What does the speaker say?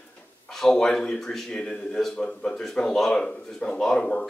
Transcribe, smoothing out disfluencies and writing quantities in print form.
How widely appreciated it is, but there's been a lot of work.